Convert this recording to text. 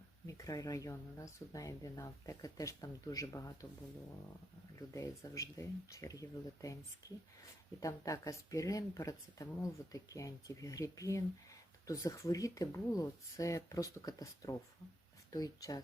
Мікрорайон. У нас одна єдина аптека, теж там дуже багато було людей завжди, черги велетенські. І там так аспірин, парацетамол, такі антигрипін. Тобто захворіти було це просто катастрофа в той час.